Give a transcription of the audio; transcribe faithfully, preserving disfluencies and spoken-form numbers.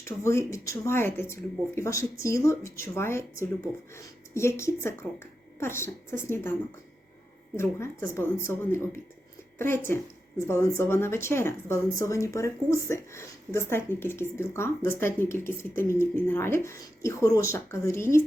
Що ви відчуваєте цю любов, і ваше тіло відчуває цю любов. Які це кроки? Перше – це сніданок. Друге – це збалансований обід. Третє – збалансована вечеря, збалансовані перекуси, достатня кількість білка, достатня кількість вітамінів, мінералів і хороша калорійність.